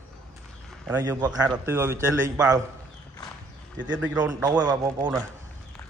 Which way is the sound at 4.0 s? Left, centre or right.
Centre.